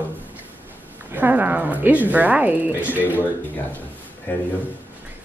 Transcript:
Hold on, it's bright. Make sure they work. You got the patio.